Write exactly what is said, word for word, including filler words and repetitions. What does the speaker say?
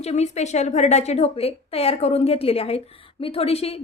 मी special भरडाचे ढोकळे तयार करून घेतलेले आहेत. मी थोडीशी.